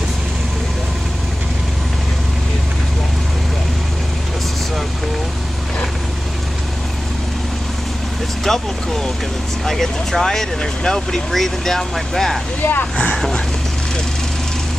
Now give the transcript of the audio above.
This is so cool. It's double cool because I get to try it and there's nobody breathing down my back. Yeah.